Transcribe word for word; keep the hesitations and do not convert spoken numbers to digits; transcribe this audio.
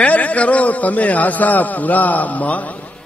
મેર કરો તમે આશાપુરા માય.